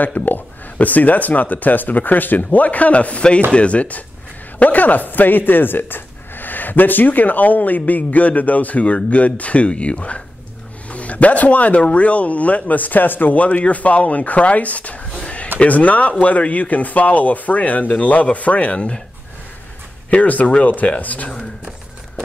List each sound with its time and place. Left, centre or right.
0.0 s speech: left
15.2 s a sound: left
15.6 s speech: left
20.1 s speech: left